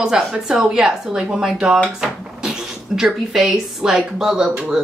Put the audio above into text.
Up. But so yeah, so like when my dog's drippy face, like blah, blah, blah,